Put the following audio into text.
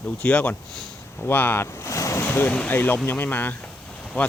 ดูเชื้อก่อน เพราะว่า คลื่นไอ้ลมยังไม่มา เพราะว่า